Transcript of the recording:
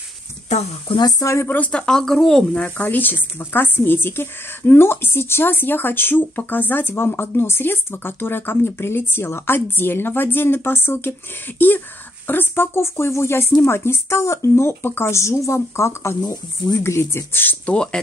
Так, у нас с вами просто огромное количество косметики, но сейчас я хочу показать вам одно средство, которое ко мне прилетело отдельно, в отдельной посылке. И распаковку его я снимать не стала, но покажу вам, как оно выглядит, что это.